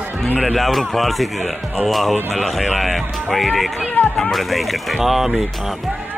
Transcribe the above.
നിങ്ങളെല്ലാവരും പ്രാർത്ഥിക്കുക, അള്ളാഹു നല്ല ഹൈറായ വഴിയിലേക്ക് നമ്മളെ നയിക്കട്ടെ. ആമീൻ ആമീൻ.